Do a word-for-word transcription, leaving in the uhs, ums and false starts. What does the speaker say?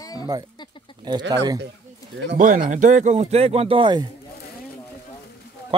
Vaya, está bien. Bueno, entonces con ustedes, ¿cuántos hay?